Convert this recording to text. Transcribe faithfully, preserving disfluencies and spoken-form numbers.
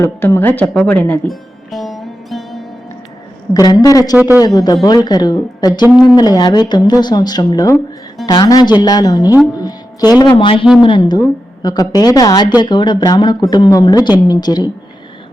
క్లుప్తముగా చెప్పబడినది. గ్రంథ రచయితయగు దబోల్కరు పద్దెనిమిది వందల యాభై తొమ్మిదో సంవత్సరంలో ఠాణా జిల్లాలోని కేల్వ మాహీమునందు ఒక పేద ఆద్య గౌడ బ్రాహ్మణ కుటుంబంలో జన్మించిరి.